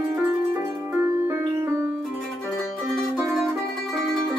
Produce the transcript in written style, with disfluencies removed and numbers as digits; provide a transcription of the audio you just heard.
(no speech)